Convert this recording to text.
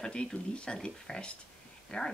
Fordi du lige sad lidt fast.